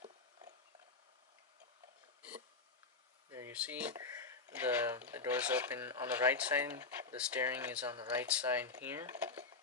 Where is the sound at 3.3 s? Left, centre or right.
Centre.